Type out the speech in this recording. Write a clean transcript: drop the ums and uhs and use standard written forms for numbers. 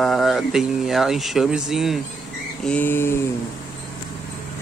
Tem enxames em